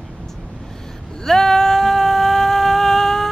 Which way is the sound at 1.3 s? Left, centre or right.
Centre.